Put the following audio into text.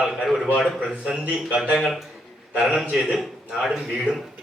ആൾക്കാർ ഒരുപാട് പ്രതിസന്ധി ഘട്ടങ്ങൾ തരണം ചെയ്ത് നാടും വീടും.